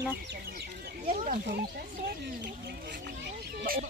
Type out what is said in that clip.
Yan ang.